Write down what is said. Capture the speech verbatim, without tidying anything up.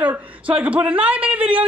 So I can put a nine minute video.